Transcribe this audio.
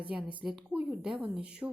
Я не слідкую, де вони, що.